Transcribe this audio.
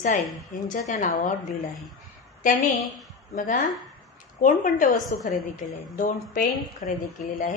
देसाई यांच्या त्या नावावर बिल आहे. त्यांनी बघा कोणकोणत्या वस्तू खरेदी केल्या? दोन पेन खरेदी केलेले आहे.